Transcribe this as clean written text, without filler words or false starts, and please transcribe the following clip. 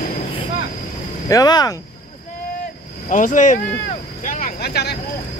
Ya Bang. Bang Muslim. Siap Bang, lancar ya.